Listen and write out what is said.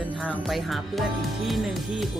ดินทางไปหาเพื่อนอีกที่หนึ่งที่